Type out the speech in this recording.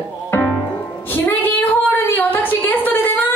姫銀ホールに私ゲストで出ま